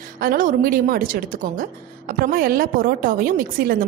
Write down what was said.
அதனால் ஒரு மீடியமாக அடித்து எடுத்துக்கோங்க. அப்புறமா எல்லா பரோட்டாவையும் மிக்சியில் இந்த